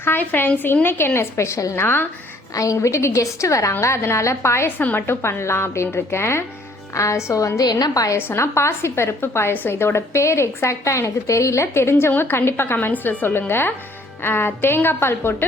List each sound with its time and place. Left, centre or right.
0.0 s a woman's voice: left
1.7 s a woman's voice: left
2.6 s a woman's voice: left
6.9 s a woman's voice: left
8.3 s a woman's voice: left